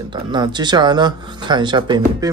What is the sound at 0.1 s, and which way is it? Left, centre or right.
Speech, centre.